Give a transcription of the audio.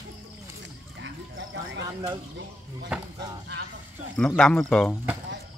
នោះដាំហើយបង។